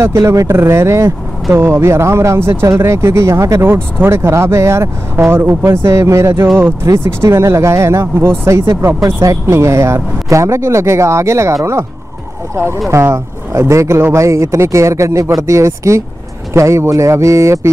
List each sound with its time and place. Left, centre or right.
0.0 s speech: right
3.6 s speech: right
12.5 s speech: right